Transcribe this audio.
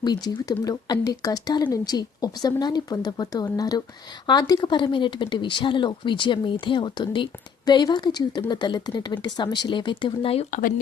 మీ జీవితంలో అన్ని కష్టాల నుంచి ఉపశమనాన్ని పొందబోతూ ఉన్నారు. ఆర్థికపరమైనటువంటి విషయాలలో విజయం మీదే అవుతుంది. వైవాహిక జీవితంలో తలెత్తినటువంటి సమస్యలు ఏవైతే ఉన్నాయో అవన్నీ